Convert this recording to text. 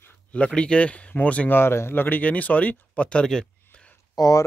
लकड़ी के मोर सिंगार हैं, लकड़ी के नहीं सॉरी पत्थर के। और।